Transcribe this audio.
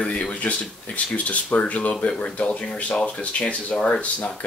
It was just an excuse to splurge a little bit. We're indulging ourselves because chances are it's not